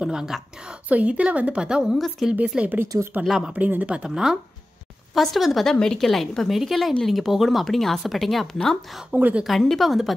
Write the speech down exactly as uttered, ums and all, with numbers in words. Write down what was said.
பண்ணுவாங்க. ஸோ இதில் வந்து பார்த்தா உங்கள் ஸ்கில் பேஸில் எப்படி சூஸ் பண்ணலாம் அப்படின்னு வந்து பார்த்தோம்னா, ஃபஸ்ட்டு வந்து பார்த்தா மெடிக்கல் லைன். இப்போ மெடிக்கல் லைனில் நீங்கள் போகணும் அப்படிங்க ஆசைப்பட்டீங்க அப்படின்னா உங்களுக்கு கண்டிப்பாக வந்து.